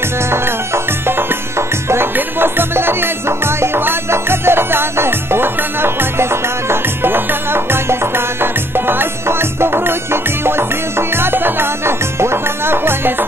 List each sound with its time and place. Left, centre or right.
2.1 s music: right
11.0 s music: right